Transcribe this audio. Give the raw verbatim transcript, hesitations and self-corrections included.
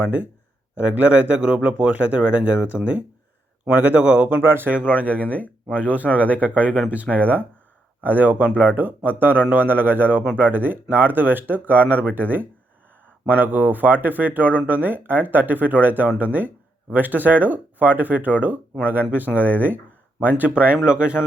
అండి. రెగ్యులర్ అయితే గ్రూప్లో పోస్టులు అయితే వేయడం జరుగుతుంది. మనకైతే ఒక ఓపెన్ ప్లాట్ సేల్కి రావడం జరిగింది. మనం చూస్తున్నారు కదా, ఇక్కడ కళ్ళు కనిపిస్తున్నాయి కదా, అదే ఓపెన్ ప్లాట్. మొత్తం రెండు వందల గజాల ఓపెన్ ప్లాట్ ఇది. North west corner bit ఇది. మనకు forty feet road ఉంటుంది and thirty feet road అయితే ఉంటుంది. West side forty feet road మనకు కనిపిస్తుంది కదా. ఇది మంచి ప్రైమ్ లొకేషన్.